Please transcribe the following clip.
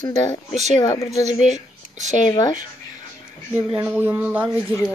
Bir şey var. Burada da bir şey var. Birbirlerine uyumlular ve giriyor.